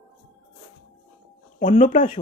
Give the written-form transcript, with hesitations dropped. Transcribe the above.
অন্নপ্রাশন।